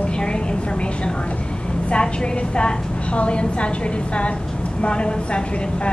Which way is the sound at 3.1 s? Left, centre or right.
Left.